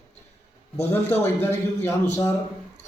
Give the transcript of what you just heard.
बदलतं वैज्ञानिक युग यानुसार.